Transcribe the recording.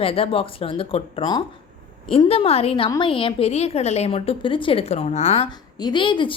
விதை பாக்ஸில் வந்து கொட்டுறோம். இந்த மாதிரி நம்ம ஏன் பெரிய கடலையை மட்டும் பிரித்து எடுக்கிறோன்னா, இதே இது.